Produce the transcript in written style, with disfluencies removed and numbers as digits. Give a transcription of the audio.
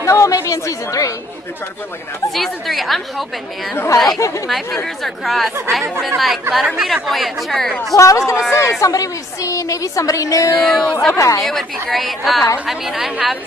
No, well, maybe in season 3. Season 3, I'm hoping, man. Like, my fingers are crossed. I have been like, let her meet a boy at church. Well, I was going to say, somebody we've seen, maybe somebody new. Someone new would be great. Okay. I mean, I have